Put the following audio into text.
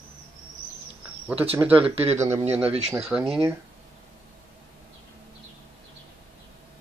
Вот эти медали переданы мне на вечное хранение.